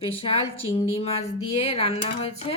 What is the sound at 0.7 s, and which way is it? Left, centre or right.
Speech, centre.